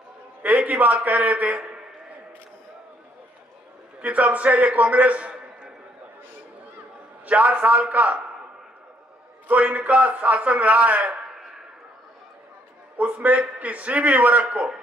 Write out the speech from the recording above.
एक ही बात कह रहे थे कि जब से ये कांग्रेस 4 साल का जो इनका शासन रहा है, उसमें किसी भी वर्ग को।